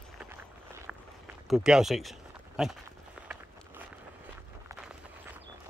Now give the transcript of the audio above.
Good girl, Six. Hey.